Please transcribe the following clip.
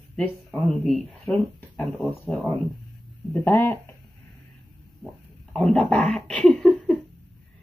This on the front and also on the back. On the back!